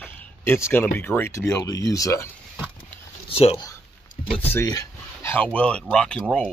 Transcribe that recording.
It's going to be great to be able to use that. So let's see how well it rock and rolls.